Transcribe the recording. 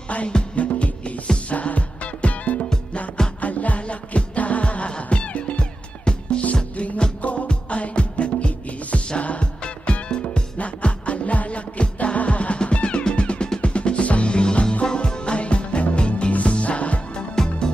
Ay nag-iisa, naaalala kita. Sa tuwing ako ay nag-iisa, naaalala kita. Sa tuwing ako ay nag-iisa.